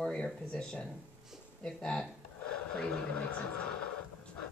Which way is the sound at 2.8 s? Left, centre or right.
Left.